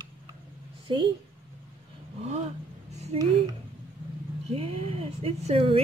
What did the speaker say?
See? Oh, see? Yes, it's a